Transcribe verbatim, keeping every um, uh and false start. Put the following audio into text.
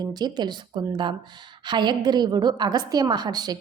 గురించి తెలుసుకుందాం. హయగ్రీవుడు అగస్త్య మహర్షికి.